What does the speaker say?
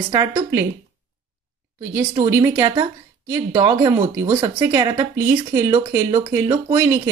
Start to play. तो ये story में क्या था कि एक डॉग है मोती, वो सबसे कह रहा था प्लीज खेल लो खेल लो खेल लो, कोई नहीं खेल।